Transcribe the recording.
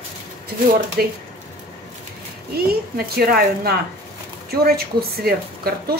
Твердый. И натираю на терочку сверху картошку.